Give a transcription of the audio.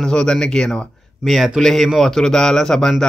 සෝදන්න කියනවා. මේ ඇතුලේ එහෙම වතුර දාලා සබන්.